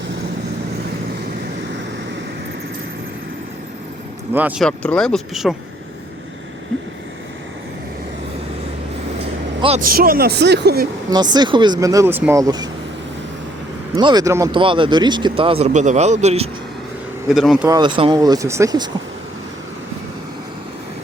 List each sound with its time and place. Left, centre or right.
4.4 s speech: centre
9.6 s speech: right
9.8 s speech: right
11.1 s speech: centre
13.9 s speech: centre
17.3 s speech: centre
17.7 s speech: centre